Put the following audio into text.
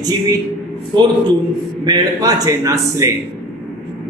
जिवीत परतून मेळपाचें नासलें.